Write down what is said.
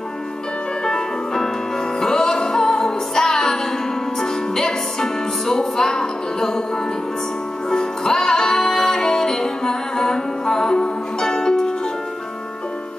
Oh, silence never seems so far, but Lord, it's quiet in my heart.